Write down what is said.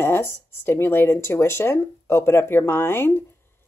Stimulate intuition, open up your mind.